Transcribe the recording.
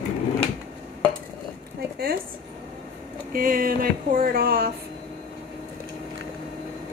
Like this. And I pour it off.